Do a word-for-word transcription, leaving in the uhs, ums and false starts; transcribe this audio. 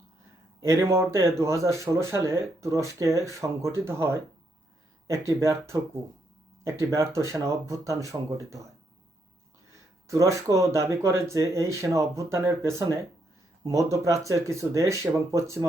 এরই মধ্যে দু হাজার ষোলো সালে তুরস্কে সংঘটিত হয় একটি ব্যর্থ কু, একটি ব্যর্থ সেনা অভ্যুত্থান সংঘটিত হয়। তুরস্ক দাবি করে যে এই সেনা অভ্যুত্থানের পেছনে মধ্যপ্রাচ্যের কিছু দেশ এবং পশ্চিমা।